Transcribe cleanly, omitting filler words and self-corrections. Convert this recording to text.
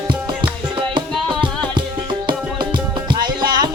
আইলাই না রে, ও বন্ধু। আইলা।